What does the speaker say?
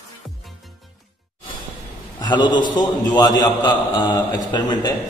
Hello दोस्तों, जो आज आपका एक्सपेरिमेंट है।